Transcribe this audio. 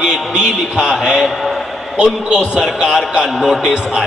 D लिखा है, उनको सरकार का नोटिस आया।